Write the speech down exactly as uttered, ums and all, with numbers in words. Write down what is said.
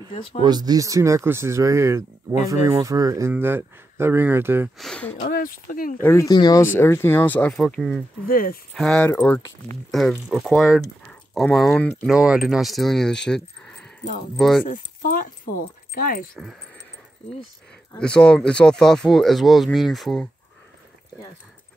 This one? Was these two necklaces right here. One for me, And this. one for her, and that, that ring right there. Oh, that's fucking Everything else, everything else I fucking this had or have acquired on my own. No, I did not steal any of this shit. No, but this is thoughtful, guys. It's all it's all thoughtful as well as meaningful. Yes.